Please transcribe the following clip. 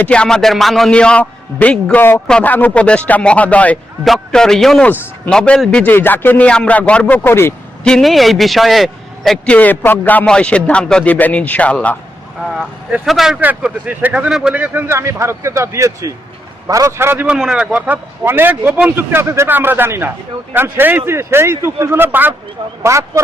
এটি আমাদের মাননীয় বিজ্ঞ প্রধান উপদেষ্টা মহোদয় ডক্টর ইউনূস, নোবেল বিজয়ী, যাকে নিয়ে আমরা গর্ব করি, তিনি এই বিষয়ে একটি প্রজ্ঞাময় সিদ্ধান্ত দিবেন ইনশাআল্লাহ। এর সাথে আরেকটু অ্যাড করতেছি, শেখ হাসিনা বলে গেছেন যে আমি ভারতকে যা দিয়েছি ভারত সারা জীবন মনে রাখবো, অর্থাৎ অনেক গোপন চুক্তি আছে যেটা আমরা জানি না, কারণ সেই চুক্তিগুলো বাদ।